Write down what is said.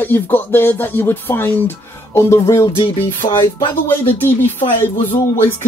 You've got there that you would find on the real DB5. By the way, the DB5 was always